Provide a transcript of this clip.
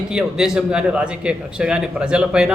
రాజకీయ ఉద్దేశం కానీ రాజకీయ కక్ష కానీ ప్రజలపైన.